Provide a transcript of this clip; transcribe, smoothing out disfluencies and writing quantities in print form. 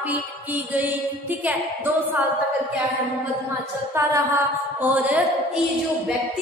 पीट की गई, ठीक है। 2 साल तक क्या है मुकदमा चलता रहा और ये जो व्यक्ति।